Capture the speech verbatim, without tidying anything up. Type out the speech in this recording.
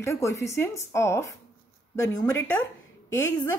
Coefficients of the numerator, A is the